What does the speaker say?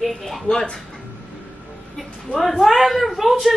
What? What? Why are there roaches?